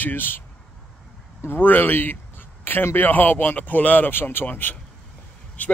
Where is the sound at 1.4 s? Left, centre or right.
Left.